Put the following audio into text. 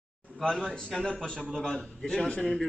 Galiba İskender Paşa bu da galiba. Geçen senenin bir